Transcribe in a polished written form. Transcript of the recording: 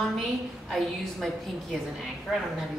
On me, I use my pinky as an anchor, and I'm gonna have you